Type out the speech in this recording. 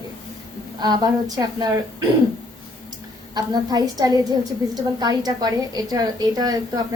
আবার হচ্ছে আপনার আপনার থাই স্টাইলে যে হচ্ছে ভেজিটেবল কারিটা করে, এটা তো আপনার।